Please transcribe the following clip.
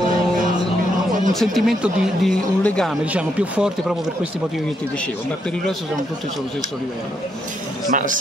Un sentimento di un legame, diciamo, più forte proprio per questi motivi che ti dicevo, ma per il resto siamo tutti sullo stesso livello. Ma